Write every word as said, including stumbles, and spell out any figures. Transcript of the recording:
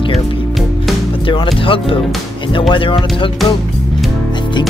Scare people. But they're on a tugboat. And know why they're on a tugboat? I think.